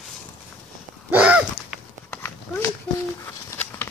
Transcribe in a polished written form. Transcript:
One page.